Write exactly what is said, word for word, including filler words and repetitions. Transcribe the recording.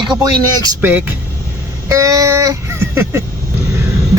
Hindi ko po ini-expect. Eh,